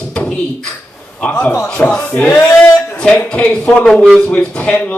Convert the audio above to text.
Peak. I can't trust it. 10K followers with 10